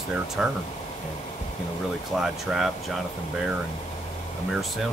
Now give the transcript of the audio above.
Their turn. And, you know, really Clyde Trapp, Jonathan Bear, and Aamir Simms.